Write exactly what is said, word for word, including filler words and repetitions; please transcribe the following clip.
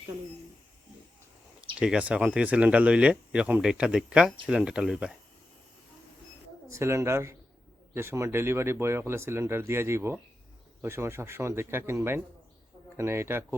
ঠিক আছে, ওখান থেকে সিলিন্ডার লইলে এরকম ডেটটা দেখা সিলিন্ডারটা লইবাই। সিলিন্ডার যে সময় ডেলিভারি বয় হলে সিলিন্ডার দিয়া যাইব, ওই সময় সবসময় দেখা কিনবেন, কেন এটা খুব।